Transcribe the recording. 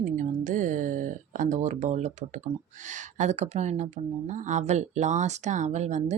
நீங்கள் வந்து அந்த ஒரு பவுலில் போட்டுக்கணும். அதுக்கப்புறம் என்ன பண்ணணுன்னா, அவல் லாஸ்ட்டாக அவல் வந்து.